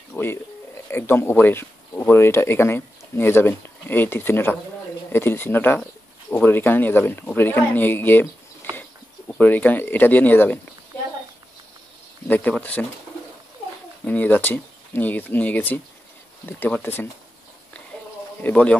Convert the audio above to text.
ওই একদম উপরের এটা এখানে নিয়ে যাবেন। এই তীর চিহ্নটা উপরের এখানে নিয়ে যাবেন। উপরের এখানে নিয়ে গিয়ে উপরের এখানে এটা দিয়ে নিয়ে যাবেন। দেখতে পারতেছেন, নিয়ে যাচ্ছি, নিয়ে গেছি, দেখতে পারতেছেন। এই ভলিউম।